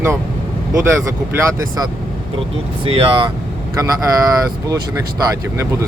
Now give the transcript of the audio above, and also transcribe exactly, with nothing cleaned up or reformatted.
Буде закуплятися продукція Кана... е, Сполучених Штатів. Не буду.